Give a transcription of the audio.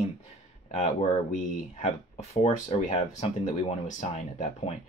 Where we have a force or we have something that we want to assign at that point.